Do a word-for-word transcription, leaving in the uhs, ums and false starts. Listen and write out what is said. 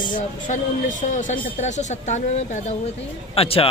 सन उन्नीस सौ सन सत्रह सौ सत्तानवे में पैदा हुए थे। अच्छा।